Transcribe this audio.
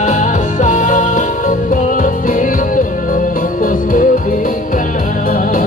Potitopos ku dika.